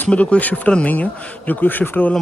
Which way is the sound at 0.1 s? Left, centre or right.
Left.